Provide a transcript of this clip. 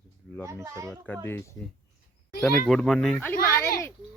બ્લોગની શરૂઆત કરી દઈએ છીએ. તમે ગુડ મોર્નિંગ.